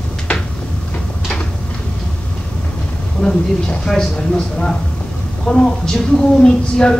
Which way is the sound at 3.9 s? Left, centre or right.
Centre.